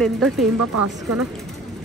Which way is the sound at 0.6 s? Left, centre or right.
Right.